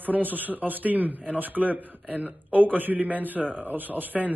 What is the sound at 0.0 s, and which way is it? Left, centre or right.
A man's voice, right.